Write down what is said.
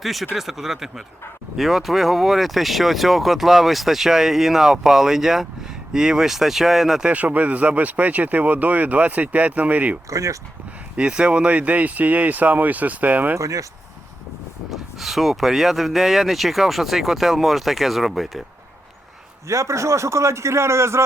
1300 квадратних метрів. І от ви говорите, що цього котла вистачає і на опалення, і вистачає на те, щоб забезпечити водою 25 номерів. Звісно, І це воно йде із тієї самої системи. звісно. Супер. Я не чекав, що цей котел може таке зробити. Я прийшов, а шоколадки глянув, я зразу.